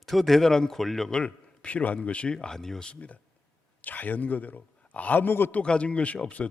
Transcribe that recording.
더 대단한 권력을 필요한 것이 아니었습니다. 자연 그대로 아무것도 가진 것이 없었죠.